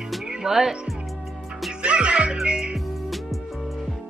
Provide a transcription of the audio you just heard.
What?